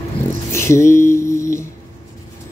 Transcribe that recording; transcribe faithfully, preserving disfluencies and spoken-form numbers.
Okay.